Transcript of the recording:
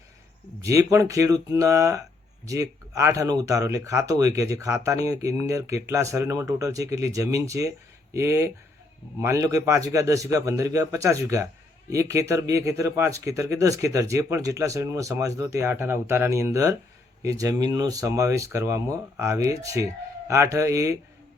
જે પણ ખેડૂતના જે 8 આનો ઉતારો એટલે ખાતો હોય કે જે ખાતાની અંદર કેટલા survey number total છે, કેટલી જમીન છે, એ માની લો કે 5 વીઘા, 10 વીઘા, 15 વીઘા, 50 વીઘા, એક ખેતર, બે ખેતર, પાંચ ખેતર કે 10 ખેતર, જે પણ જેટલા સર્વે નંબર સમાવેશ હતો તે 8 આના ઉતારાની અંદર એ જમીનનો સમાવેશ કરવામાં આવે છે. 8 એ.